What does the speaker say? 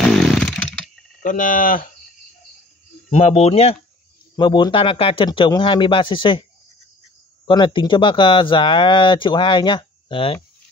Con M4 nhá. M4 Tanaka chân trống 23cc. Con này tính cho bác giá 1,2 triệu nhá. Đấy.